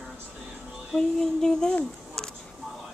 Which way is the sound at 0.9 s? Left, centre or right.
Centre.